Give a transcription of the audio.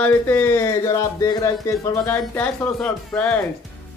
तेज और आप देख रहे हैं तेज फर्मा का tax solution. Friends,